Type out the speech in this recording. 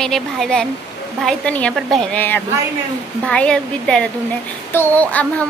मेरे भाई बहन, भाई तो नहीं है पर बहन है अभी, भाई अभी देहरादून है। तो अब हम।